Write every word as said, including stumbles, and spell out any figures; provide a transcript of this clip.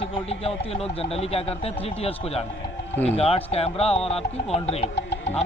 Security क्या होती है, लोग जनरली क्या करते हैं, थ्री टीयर्स को जानते हैं, गार्ड्स, कैमरा और आपकी बाउंड्री। हम।